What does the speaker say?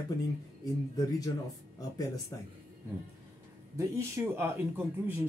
Happening in the region of Palestine. The issue, in conclusion,